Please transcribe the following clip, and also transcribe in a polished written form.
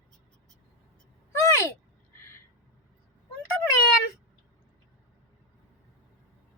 เฮ้ย อุลตร้าแมน